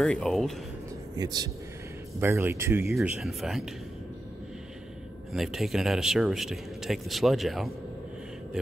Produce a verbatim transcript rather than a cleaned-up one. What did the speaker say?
Very old. It's barely two years, in fact. And they've taken it out of service to take the sludge out.